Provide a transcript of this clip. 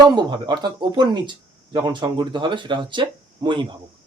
উল্লম্বভাবে অর্থাৎ ওপর নিচ যখন সংগঠিত হবে সেটা হচ্ছে মহিভাবক।